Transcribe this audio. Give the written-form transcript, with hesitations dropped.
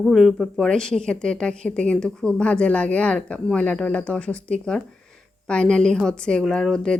ঘুড়ির উপর পড়ে, সেক্ষেত্রে এটা খেতে কিন্তু খুব বাজে লাগে, আর ময়লা টয়লা তো অস্বস্তিকর। ফাইনালি হচ্ছে এগুলা রোদ্রে।